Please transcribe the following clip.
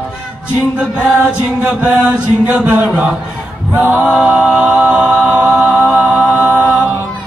Jingle bell, jingle bell, jingle bell rock, rock.